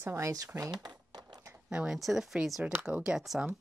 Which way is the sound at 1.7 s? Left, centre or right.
Centre.